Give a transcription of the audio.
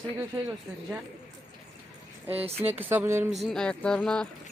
Size bir şey göstereceğim. Sinek sabunlarımızın ayaklarına.